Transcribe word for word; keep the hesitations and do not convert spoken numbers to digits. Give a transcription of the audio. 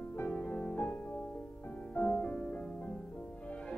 (no speech)